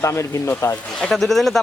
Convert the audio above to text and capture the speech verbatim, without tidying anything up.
দামের ভিন্নতা আসবে। একটা দুটো দিলে দাম।